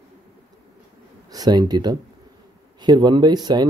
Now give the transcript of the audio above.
Sin theta. Here 1 by sin.